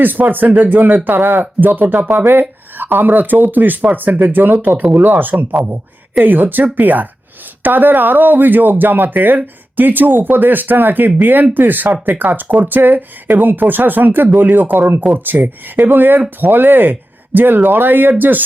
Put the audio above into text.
30%-এর জন্য তারা যতটা পাবে, আমরা 34%-এর জন্য ততগুলো আসন পাবো। এই হচ্ছে পিআর। তাদের আরও অভিযোগ, জামাতের কিছু উপদেষ্টা নাকি বিএনপির স্বার্থে কাজ করছে এবং প্রশাসনকে দলীয়করণ করছে, এবং এর ফলে যে লড়াইয়ের যে